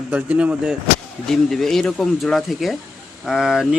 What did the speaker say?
10 দিনের মধ্যে ডিম দিবে। এইরকম জোড়া থেকে।